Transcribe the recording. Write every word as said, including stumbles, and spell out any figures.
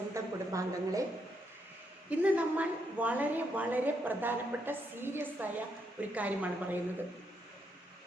സ്വന്തം കുടുംബാംഗങ്ങളെ, ഇന്ന് നമ്മൾ വളരെ വളരെ പ്രധാനപ്പെട്ട സീരിയസ് ആയ ഒരു കാര്യമാണ് പറയുന്നത്.